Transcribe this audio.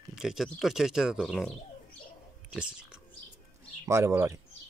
Cercetător, cercetător, nu... Ce să zic. Mare valoare.